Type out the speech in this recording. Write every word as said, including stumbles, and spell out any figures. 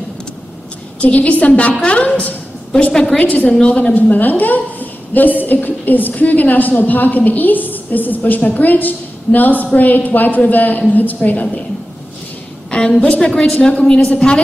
To give you some background, Bushbuckridge is in northern Mpumalanga. This is Kruger National Park in the east. This is Bushbuckridge. Nelspruit, White River, and Hoedspruit are there. Um, Bushbuckridge Local Municipality.